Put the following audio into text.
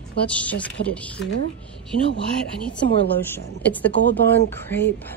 Let's just put it here. You know what? I need some more lotion. It's the Gold Bond Crepe.